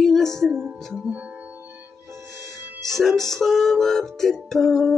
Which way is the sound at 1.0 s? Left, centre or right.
Right.